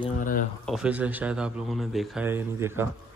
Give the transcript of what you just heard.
ये हमारा ऑफिस है, शायद आप लोगों ने देखा है या नहीं देखा।